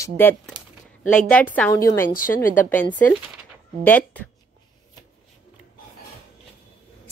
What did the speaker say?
Death. Like that sound you mentioned with the pencil. Death.